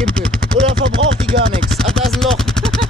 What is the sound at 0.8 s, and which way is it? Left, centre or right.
Chopping, right.